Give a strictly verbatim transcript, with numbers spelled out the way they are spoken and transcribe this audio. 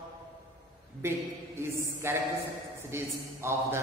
Beak is characteristics of the.